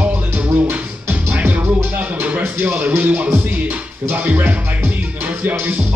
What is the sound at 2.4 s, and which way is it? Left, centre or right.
Music, right.